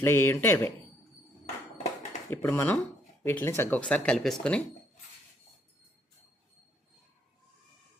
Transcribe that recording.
ఏ ఉంటే అవే. ఇప్పుడు మనం వీటిని చక్కగా ఒకసారి కలిపేసుకొని.